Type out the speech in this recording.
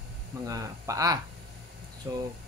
Mga paa. So,